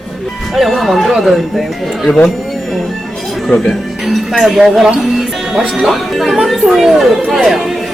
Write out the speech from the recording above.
빨리 영상 만들어야 되는데. 일본? 그러게. 빨리 먹어라. 맛있다? 토마토 카레야.